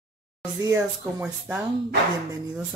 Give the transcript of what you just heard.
Buenos días, ¿cómo están? Bienvenidos.